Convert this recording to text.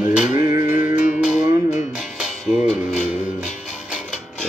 Everyone.